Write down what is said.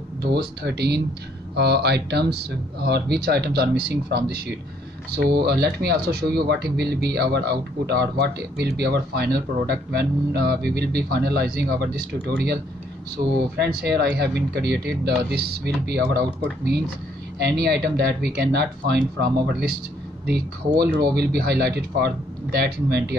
those 13 items or which items are missing from the sheet. So let me also show you what will be our output or what will be our final product when we will be finalizing our this tutorial. So friends, here I have been created, this will be our output, means any item that we cannot find from our list, the whole row will be highlighted for that inventory.